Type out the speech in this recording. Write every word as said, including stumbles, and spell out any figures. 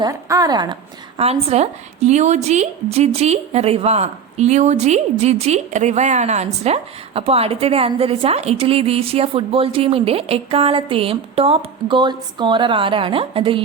ആരാണ്? Answer ല്യൂജി Jiji Riva. ല്യൂജി Jiji റിവയാണ് answer. അപ്പോൾ അടുത്തിടെ അന്തരിച്ച ഇറ്റലി ദേശീയ ഫുട്ബോൾ ടീമിന്റെ എക്കാലത്തെയും top goal scorer ആരാണ്? അത്.